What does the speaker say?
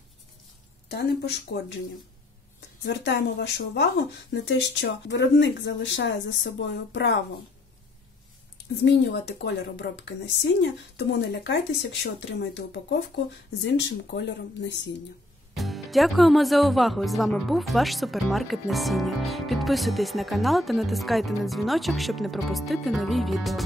Та непошкоджені. Звертаємо вашу увагу на те, що виробник залишає за собою право змінювати колір обробки насіння, тому не лякайтесь, якщо отримаєте упаковку з іншим кольором насіння. Дякуємо за увагу! З вами був ваш супермаркет насіння. Підписуйтесь на канал та натискайте на дзвіночок, щоб не пропустити нові відео.